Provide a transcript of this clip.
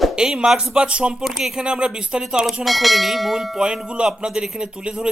এই মার্ক্সবাদ সম্পর্কে এখানে আমরা বিস্তারিত আলোচনা করিনি, মূল পয়েন্টগুলো আপনাদের এখানে তুলে ধরে।